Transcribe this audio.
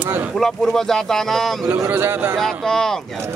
कुलपूर्वजातानां ज्ञात।